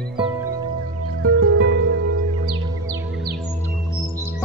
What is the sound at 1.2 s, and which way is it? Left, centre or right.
Music, right.